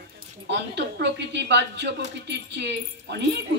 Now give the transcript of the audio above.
অন্তঃপ্রকৃতি বাহ্য প্রকৃতির চেয়ে অনেক।